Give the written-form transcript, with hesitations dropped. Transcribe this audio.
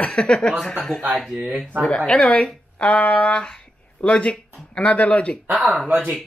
Kalau seteguk aja, santai. Anyway, Logic, another Logic. Ah, Logic.